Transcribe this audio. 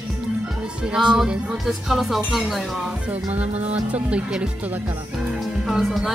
美味しいらしいです。私辛さわかんないわ。そう、まなまなはちょっといける人だから。辛さ。